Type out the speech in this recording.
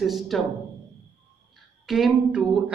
System came to.